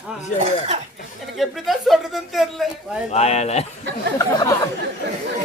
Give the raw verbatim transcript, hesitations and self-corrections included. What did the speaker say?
எனக்கு எப்படிதான் சொல்றதுன்னு தெரியல. வாயால.